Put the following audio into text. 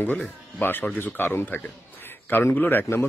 জঙ্গলে বাঁশ হওয়ার কিছু কারণ থাকে। কারণগুলোর এক নম্বর।